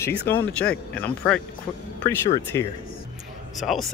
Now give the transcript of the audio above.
She's going to check, and I'm pretty sure it's here. So I was